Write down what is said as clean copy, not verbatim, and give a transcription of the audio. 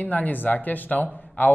Finalizar a questão, a